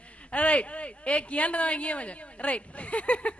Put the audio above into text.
Right. ඒ කියන්න තමයි ගියේ මචං. රයිට්.